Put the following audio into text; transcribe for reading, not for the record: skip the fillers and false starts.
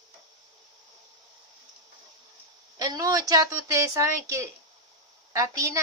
El nudo chato, ustedes saben que atina.